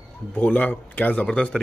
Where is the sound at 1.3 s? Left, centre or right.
Centre.